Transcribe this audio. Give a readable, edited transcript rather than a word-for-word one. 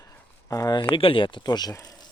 А Рігалета теж.